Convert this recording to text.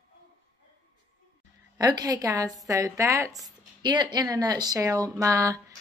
Okay guys, so that's it in a nutshell. My